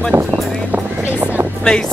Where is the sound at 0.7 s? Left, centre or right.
Right.